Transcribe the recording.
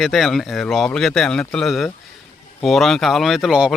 అయితే లోపలికైతే వెళ్ళనిత్తలేదు. పూర్వకాలం అయితే లోపల.